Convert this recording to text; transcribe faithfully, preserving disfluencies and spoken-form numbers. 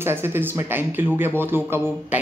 ऐसे थे जिसमें टाइम किल हो गया बहुत लोगों का, वो टाइम।